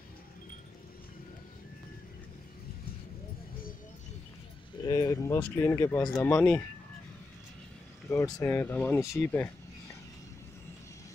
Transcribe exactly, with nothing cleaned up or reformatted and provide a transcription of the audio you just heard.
Mostly इनके पास Damani goats हैं, Damani sheep हैं।